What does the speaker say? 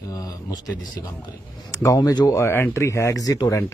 मुस्तैदी से काम करेंगे। गांव में जो एंट्री है, एग्जिट और एंट्री।